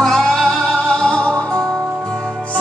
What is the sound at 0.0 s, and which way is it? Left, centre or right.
Music, centre.